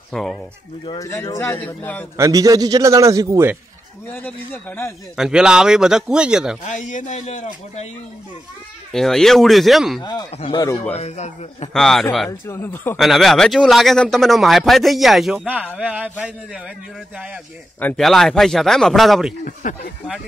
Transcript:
ઓહો. જલસા છે કુવા. અને બીજા હજી કેટલા દાણા છે કુએ? કુએ તો બીજે ઘણા છે. અને પેલા આવે એ બધા કુએ જ હતા? હા, એ નહીં લેરા ફોટા, એ ઉડે. એ ઉડે છે એમ? બરોબર, હારું હારું. અને હવે કેવું લાગે છે આમ, તમે હાઈફાઈ થઈ ગયા છો? ના, હવે આ ભાઈ નથી, હવે નિરોતે આયા કે. અને પેલા હાઈફાઈ છે હતા એમ, અફડા તફડી. પાર્ટી.